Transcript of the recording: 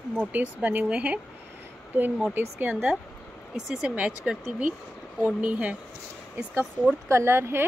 Motives बने हुए हैं, तो इन मोटिव्स के अंदर इसी से मैच करती हुई ओढ़नी है। इसका फोर्थ कलर है।